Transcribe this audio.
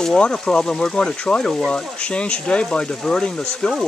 Water problem we're going to try to change today by diverting the spillway.